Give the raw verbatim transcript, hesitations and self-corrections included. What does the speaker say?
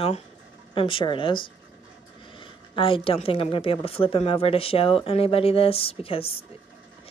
I'm sure it is. I don't think I'm gonna be able to flip him over to show anybody this because